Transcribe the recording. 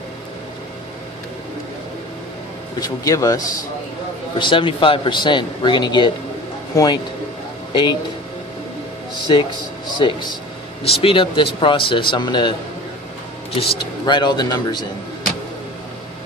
Which will give us, for 75%, we're going to get 0.866. To speed up this process, I'm going to just write all the numbers in.